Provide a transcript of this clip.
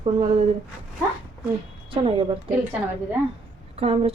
ಮಾಡೋದಾದ್ರೆ. ಹ್ಞೂ, ಚೆನ್ನಾಗೇ ಬರ್ತದೆ. ಇಲ್ಲಿ ಚೆನ್ನಾಗಿ ಬರ್ತಿದೆ. ಕ್ಯಾಮ್ರಾ.